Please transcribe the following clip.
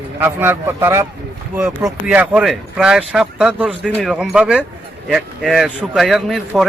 আপনার তারা প্রক্রিয়া করে প্রায় সপ্তাহ 10 দিন এরকম ভাবে শুকাইয়ার পরে।